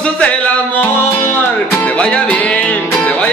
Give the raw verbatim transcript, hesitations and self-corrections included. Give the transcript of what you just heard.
Del amor, que te vaya bien, que te vaya.